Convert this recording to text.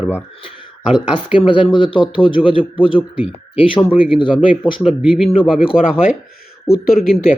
আর আজকে আমরা জানবো যে তথ্য ও যোগাযোগ প্রযুক্তি এই সম্পর্কে কিন্তু জানবো। এই প্রশ্নটা বিভিন্নভাবে করা হয়, উত্তর কিন্তু।